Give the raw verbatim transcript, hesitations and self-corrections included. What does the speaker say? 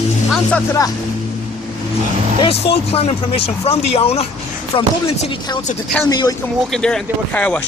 Answer to that. There's full planning permission from the owner, from Dublin City Council, to tell me I can walk in there and do a car wash.